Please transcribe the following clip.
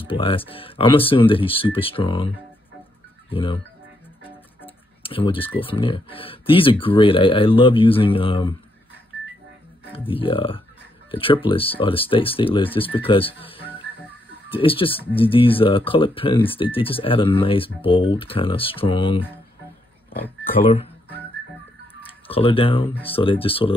Blast. I'm assuming that he's super strong, you know, and we'll just go from there. These are great. I love using the Triplets or the Staedtlers, just because it's just these colored pens, they just add a nice bold kind of strong color down, so they just sort of